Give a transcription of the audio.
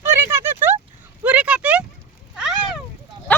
पुरी खाते तू? पुरी खाते?